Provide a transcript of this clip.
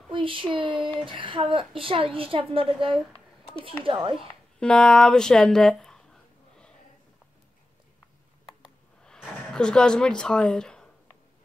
We should have you should have another go if you die. Nah, we should end it. Because guys, I'm really tired.